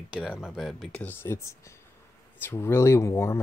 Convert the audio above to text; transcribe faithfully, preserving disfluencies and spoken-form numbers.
Get out of my bed because it's it's really warm.